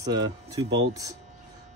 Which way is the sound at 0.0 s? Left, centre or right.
Centre.